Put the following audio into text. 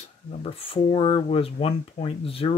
Number 4 was 1.0